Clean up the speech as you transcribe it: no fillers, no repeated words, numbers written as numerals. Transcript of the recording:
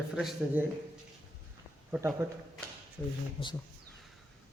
Fresh થઈ જાય ફટાફટ. જોઈ શકો છો.